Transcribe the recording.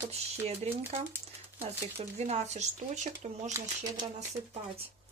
Вот щедренько. У нас их тут 12 штучек, то можно щедро насыпать.